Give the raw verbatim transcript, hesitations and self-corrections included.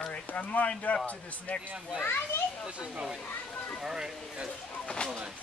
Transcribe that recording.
All right, I'm lined up to this next Damn good. Let's just go with it. All right. That's real nice.